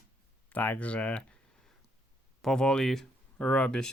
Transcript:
Także powoli robię się.